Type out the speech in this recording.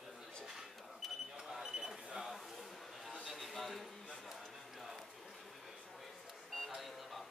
就是跟08。